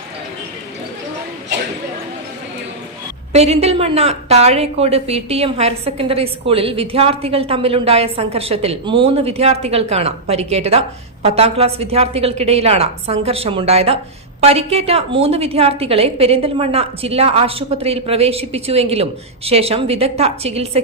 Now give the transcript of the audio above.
Perinthalmanna Thazhekode PTM higher secondary സ്കൂളിൽ വിദ്യാർത്ഥികൾ തമ്മിലുണ്ടായ സംഘർഷത്തിൽ 3 വിദ്യാർത്ഥികൾക്കാണ് പരിക്കേറ്റത്. 10ാം ക്ലാസ് വിദ്യാർത്ഥികൾക്കിടയിലാണ് സംഘർഷമുണ്ടായത്. പരിക്കേറ്റ 3 വിദ്യാർത്ഥികളെ പെരിന്തൽമണ്ണ ജില്ലാ ആശുപത്രിയിൽ പ്രവേശിപ്പിച്ചുവെങ്കിലും ശേഷം വിദഗ്ധ ചികിത്സ.